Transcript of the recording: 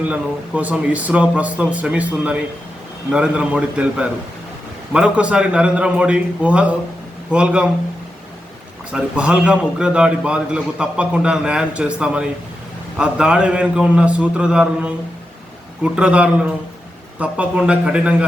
కోసం ఇస్రో ప్రస్తుతం శ్రమిస్తుందని నరేంద్ర మోడీ తెలిపారు. మరొకసారి నరేంద్ర మోడీ పహల్గాం ఉగ్రదాడి బాధితులకు తప్పకుండా న్యాయం చేస్తామని, ఆ దాడి వెనుక ఉన్న సూత్రధారులను, కుట్రదారులను తప్పకుండా కఠినంగా